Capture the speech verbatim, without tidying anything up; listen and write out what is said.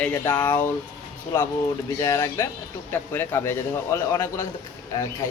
এই যে ডাউল, ছোলা বুট ভিজায় রাখবেন, টুকটাক করে খাবে। এই যে দেখো, অনেকগুলো কিন্তু খাই।